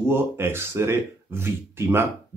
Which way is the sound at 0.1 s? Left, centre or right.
Right.